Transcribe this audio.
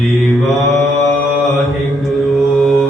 Waheguru.